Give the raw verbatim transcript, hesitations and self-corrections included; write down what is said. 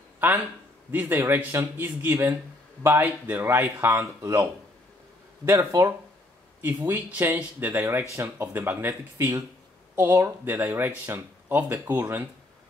And this direction is given by the right hand law. Therefore, if we change the direction of the magnetic field or the direction of the current,